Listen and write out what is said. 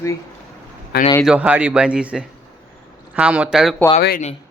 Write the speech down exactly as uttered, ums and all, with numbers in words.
અને એ જો હાડી બાંધી છે. હામો તડકો આવે ને.